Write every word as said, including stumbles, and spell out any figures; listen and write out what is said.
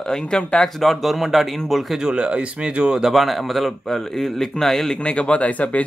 Income tax dot government dot in बोल के जो इसमें जो दबाना मतलब लिखना है, लिखने के बाद ऐसा पेज।